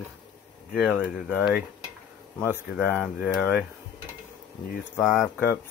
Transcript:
Jelly today, muscadine jelly. Use 5 cups.